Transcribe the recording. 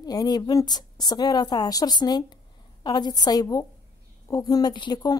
يعني بنت صغيرة تاع 10 سنين غادي تصايبو. وكما قلت لكم.